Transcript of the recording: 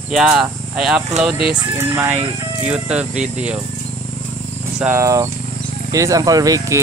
Yeah, I upload this in my YouTube video. So, here is Uncle Ricky.